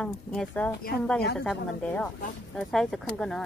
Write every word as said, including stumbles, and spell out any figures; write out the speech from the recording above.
에서 선방에서 잡은 건데요. 어, 사이즈 큰 거는.